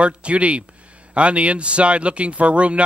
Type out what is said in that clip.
Cutie on the inside looking for room now.